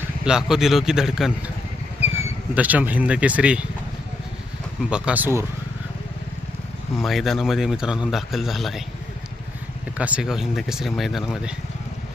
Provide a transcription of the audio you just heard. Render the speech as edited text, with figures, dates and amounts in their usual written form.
लाखो दिलो की धडकन, दशम हिंद केसरी बकासूर मैदानामध्ये मित्रांनो दाखल झाला आहे कासेगाव हिंद केसरी मैदानामध्ये.